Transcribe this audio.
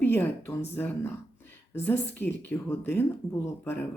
5 тонн зерна. За скільки годин було перевезено?